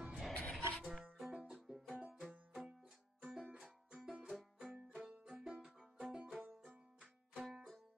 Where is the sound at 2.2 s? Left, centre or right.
Centre.